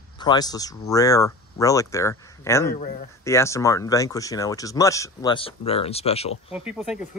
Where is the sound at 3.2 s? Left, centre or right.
Centre.